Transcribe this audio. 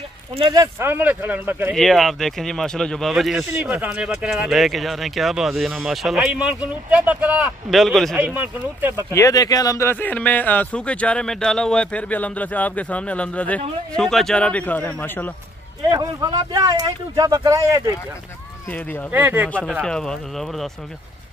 उन्हें सामने खड़न बकरे। ये आप देखें जी माशाल्लाह जो बाबा जी लेके जा रहे हैं, क्या बात है जनाब माशाल्लाह। बिल्कुल इसी तरह ये देखें अल्हम्दुलिल्लाह से इनमें सूखे चारे में डाला हुआ है, फिर भी अल्हम्दुलिल्लाह से आपके सामने अल्हम्दुलिल्लाह से सूखा चारा भी खा रहे हैं माशाल्लाह। ये दिया माशाल्लाह, क्या बात है, ज़बरदस्त हो गया।